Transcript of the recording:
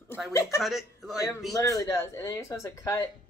Like when you cut it, it looks like It beets. Literally does. And then you're supposed to cut.